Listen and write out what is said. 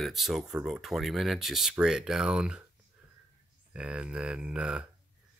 Let it soak for about 20 minutes. You spray it down, and then